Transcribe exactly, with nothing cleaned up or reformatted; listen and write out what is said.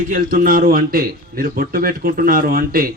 వెళ్తున్నారు అంటే, మీరు బొట్టు పెట్టుకుంటున్నారు అంటే.